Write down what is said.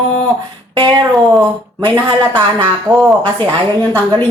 Pero may nahalata na ako kasi ayaw niyang tanggalin.